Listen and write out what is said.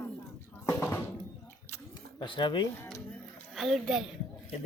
আশরাফি। আলুর ডাল।